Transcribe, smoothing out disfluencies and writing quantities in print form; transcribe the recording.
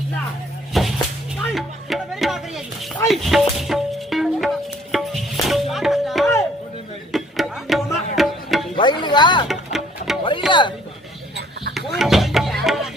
வரலையா? வரலையா?